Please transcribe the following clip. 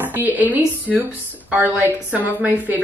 The Amy Soups are like some of my favorite.